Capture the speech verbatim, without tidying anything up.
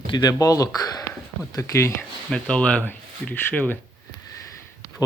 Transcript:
Тут іде балок, отакий металевий. Рішили.